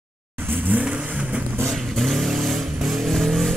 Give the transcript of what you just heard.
(no speech)